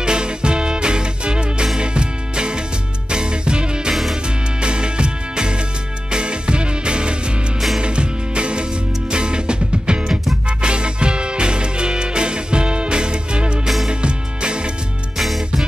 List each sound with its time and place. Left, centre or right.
0.0 s music: right
3.9 s music: centre
4.6 s music: right
15.1 s music: centre